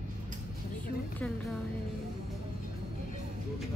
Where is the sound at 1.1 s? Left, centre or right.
Centre.